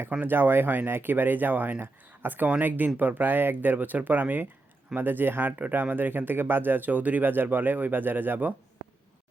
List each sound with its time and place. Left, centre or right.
0.2 s speech: right